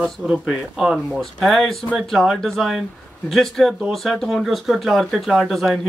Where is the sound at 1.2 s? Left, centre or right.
Centre.